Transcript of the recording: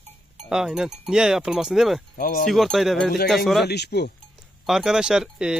Aynen. Niye yapılmasın değil mi? Tabii abi. Sigortayı da verdikten sonra. En güzel iş bu. Arkadaşlar.